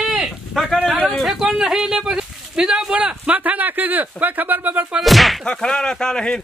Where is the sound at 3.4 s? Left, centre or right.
Right.